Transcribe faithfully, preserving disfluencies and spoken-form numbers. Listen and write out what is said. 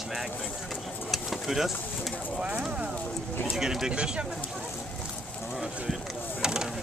Who does? Wow. Did you get in big fish?